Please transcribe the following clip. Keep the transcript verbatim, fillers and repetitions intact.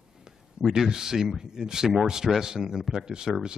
We do see, see more stress in, in protective services.